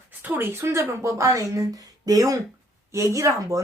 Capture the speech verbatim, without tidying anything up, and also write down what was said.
스토리, 손자병법 안에 있는 내용 얘기를 한번.